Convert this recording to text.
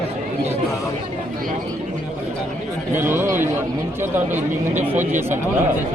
మీరు ముంచే దాంట్లో మీ ముందే ఫోన్ చేశాను కదా.